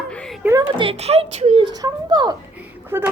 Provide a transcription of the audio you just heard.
여러분들 탈출 성공! 구독.